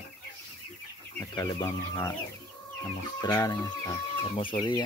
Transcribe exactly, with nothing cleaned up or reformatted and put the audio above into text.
Acá les vamos a, a mostrar en este hermoso día.